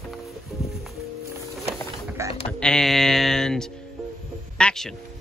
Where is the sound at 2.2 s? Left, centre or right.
Centre.